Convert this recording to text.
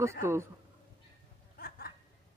Gostoso.